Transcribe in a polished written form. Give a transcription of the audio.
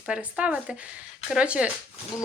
Переставити. Коротше, було.